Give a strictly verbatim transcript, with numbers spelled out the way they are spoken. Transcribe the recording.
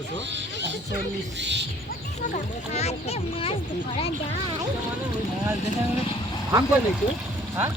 একশো চল্লিশ। হাতে মাছ ধরা যায়। মাছ দেখে। হ্যাঁ।